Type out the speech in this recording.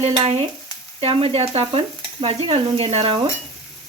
आहे, त्यामध्ये आता आपण भाजी घालून घेणार आहोत.